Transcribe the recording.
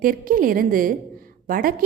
தெற்கிலிருந்து வடக்கில்.